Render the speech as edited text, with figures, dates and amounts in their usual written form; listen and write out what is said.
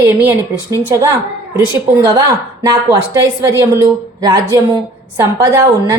ఏమి అని ప్రశ్నించగా, ఋషిపుంగవ, నాకు అష్టైశ్వర్యములు, రాజ్యము, సంపద ఉన్న.